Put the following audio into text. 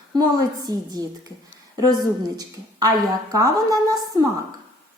Молодці, дітки, розумнички, а яка вона на смак?